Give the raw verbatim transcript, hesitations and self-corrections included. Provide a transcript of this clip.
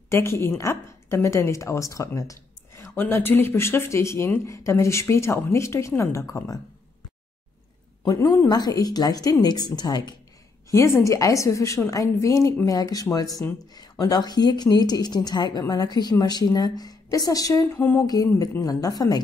Decke ihn ab, damit er nicht austrocknet. Und natürlich beschrifte ich ihn, damit ich später auch nicht durcheinander komme. Und nun mache ich gleich den nächsten Teig. Hier sind die Eiswürfel schon ein wenig mehr geschmolzen und auch hier knete ich den Teig mit meiner Küchenmaschine, bis er schön homogen miteinander vermengt.